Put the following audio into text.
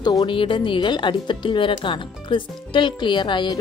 തോണിയുടെ നിഴൽ അടിത്തട്ടിൽ വരെ കാണാം. ക്രിസ്റ്റൽ ക്ലിയർ ആയ ഒരു